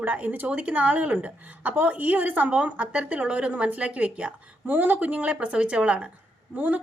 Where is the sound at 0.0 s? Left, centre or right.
Right.